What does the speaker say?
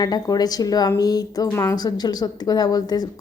রান্নাটা করেছিল। আমি তো মাংসের ঝোল সত্যি কথা বলতে।